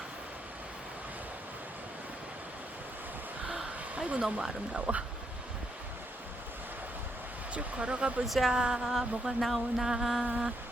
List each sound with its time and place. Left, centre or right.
3.9 s speech: centre
7.5 s speech: centre
8.3 s a sound: centre